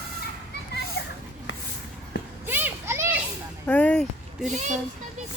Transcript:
James, alis! Ay, delikado.